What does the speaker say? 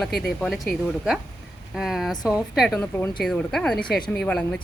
ഇതേപോലെ ചെയ്ത് കൊടുക്കുക. സോഫ്റ്റായിട്ടൊന്ന് പ്രൂൺ ചെയ്ത് കൊടുക്കുക. അതിനുശേഷം ഈ വളങ്ങൾ.